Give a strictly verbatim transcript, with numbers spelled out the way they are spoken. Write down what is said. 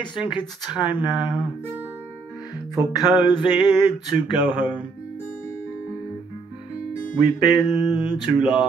Think it's time now for COVID to go home. We've been too long.